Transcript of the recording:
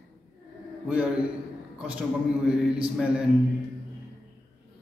We are customer coming, we really smell and.